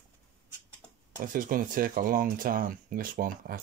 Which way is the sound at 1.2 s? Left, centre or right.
Right.